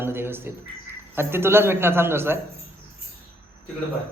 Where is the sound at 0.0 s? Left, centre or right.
Centre.